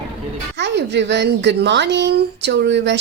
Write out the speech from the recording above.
Hi everyone, good morning. Chowrui.